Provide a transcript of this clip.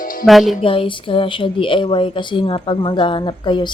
Bali guys, kaya siya DIY kasi nga pag maghahanap kayo.